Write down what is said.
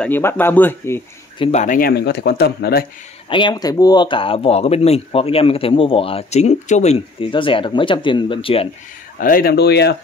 Như bass 30 thì phiên bản anh em mình có thể quan tâm ở đây. Anh em có thể mua cả vỏ của bên mình hoặc anh em mình có thể mua vỏ chính chỗ mình thì nó rẻ được mấy trăm tiền vận chuyển. Ở đây là đôi.